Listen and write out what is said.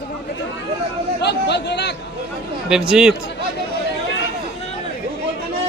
Debjit.